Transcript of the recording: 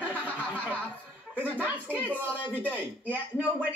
Does he take a spoonful of that every day? Yeah, no, when